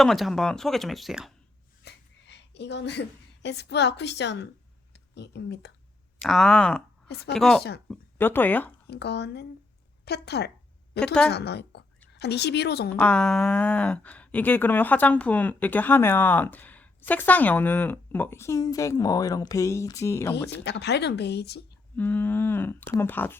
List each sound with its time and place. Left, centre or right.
0.0 s speech: centre
1.8 s a woman's voice: left
6.1 s speech: centre
8.9 s speech: left
11.0 s speech: centre
11.3 s speech: left
12.9 s speech: centre
20.7 s speech: left
21.9 s speech: centre